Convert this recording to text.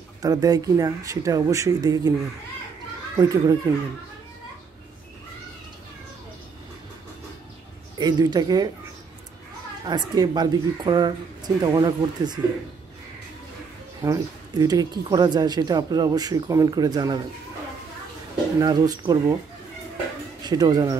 তারা দেয় কি না সেটা অবশ্যই দেখে কিনবেন, পরীক্ষা করে কিনবেন। এই দুইটাকে আজকে বারবিকিউ করার চিন্তা ভাবনা করতেছি। হ্যাঁ, এই দুইটাকে কী করা যায় সেটা আপনারা অবশ্যই কমেন্ট করে জানাবেন, না রোস্ট করব সেটাও জানাবেন।